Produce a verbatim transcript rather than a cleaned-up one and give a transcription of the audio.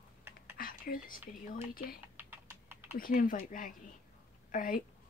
After this video, A J, we can invite Raggedy. Alright?